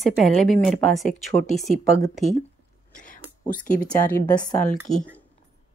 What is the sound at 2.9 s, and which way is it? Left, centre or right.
Whispering, left.